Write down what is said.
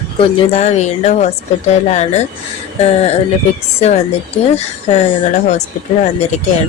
കുഞ്ഞുതാ വീണ്ടും ഹോസ്പിറ്റലിലാണ്. അവന് ഫിക്സ് വന്നിട്ട് ഞങ്ങൾ ഹോസ്പിറ്റലിൽ വന്നിരിക്കുകയാണ്.